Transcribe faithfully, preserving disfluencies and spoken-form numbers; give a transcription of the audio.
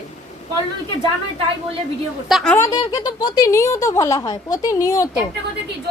কল্লোলকে জানায় তাই বলে ভিডিও করছে। তা আমাদেরকে তো প্রতিনিয়ত বলা হয়, প্রতিনিয়ত। একটা কথা কি।